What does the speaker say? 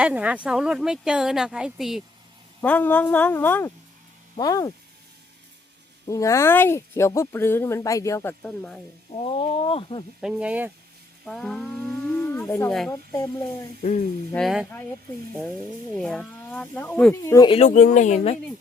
หาเสาวรสไม่เจอนะคะไอ้ตี มองมองมองมอง มอง นี่ไงเขียวปุ๊บปลือนี่มันใบเดียวกับต้นไม้ โอ้ เป็นไงอ่ะ ว้า เป็นไง เสาวรสเต็มเลย นะ นี่นะคะ FC เออเนี่ย แล้วโอ้ นู่น นี่ นู่นอีกลูกนึงนะเห็นไหม นี่